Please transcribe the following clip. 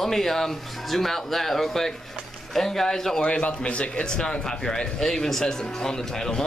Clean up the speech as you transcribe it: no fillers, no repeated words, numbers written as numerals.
Let me zoom out that real quick. And guys, don't worry about the music. It's non-copyright. It even says it on the title.